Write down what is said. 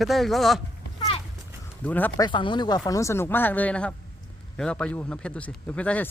เพชรได้อีกแล้วเหรอ ใช่ ดูนะครับ ไปฝั่งนู้นดีกว่าฝั่งนู้นสนุกมากเลยนะครับ เดี๋ยวเราไปดูน้ำเพชรดูสิดูเพชรได้แค่